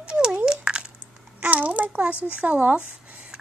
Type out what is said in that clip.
Doing? Ow, my glasses fell off.